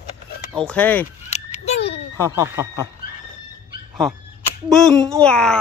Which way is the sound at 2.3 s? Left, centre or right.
Centre.